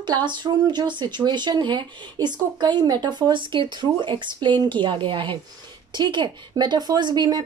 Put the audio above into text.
Classroom जो situation है इसको कई मेटाफर्स के थ्रू एक्सप्लेन किया गया है। ठीक है, मेटाफर्स भी मैं